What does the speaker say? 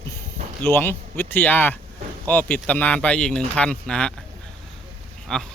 หลวงวิทยาก็ปิดตำนานไปอีกหนึ่งคันนะฮะ เอา